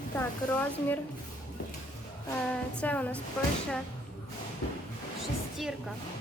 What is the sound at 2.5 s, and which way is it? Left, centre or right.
Speech, centre.